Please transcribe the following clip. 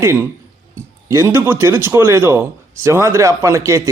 ఎందుకు తెరుచుకోలేదో సింహాద్రి అప్పన్నకే.